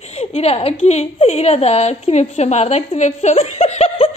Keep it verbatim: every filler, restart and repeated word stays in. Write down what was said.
Ира ки ира да ки мепӯша, мардак ту мепӯшад.